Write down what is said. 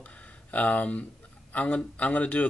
I'm gonna do a